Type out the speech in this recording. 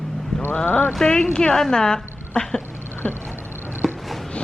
Wow, thank you, anak.